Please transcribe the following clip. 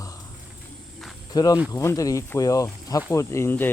그런 부분들이 있고요. 자꾸 이제.